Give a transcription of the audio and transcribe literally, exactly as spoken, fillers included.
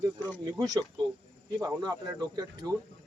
क्रम निघू शकतो, ही भावना आपल्या डोक्यात ठेवून.